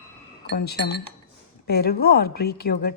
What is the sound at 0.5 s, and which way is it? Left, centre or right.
A woman's voice, left.